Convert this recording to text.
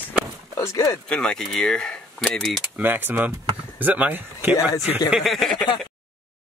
That was good. It's been like a year, maybe maximum. Is that my camera? Yeah, it's your camera.